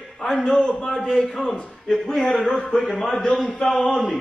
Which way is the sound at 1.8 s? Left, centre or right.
Centre.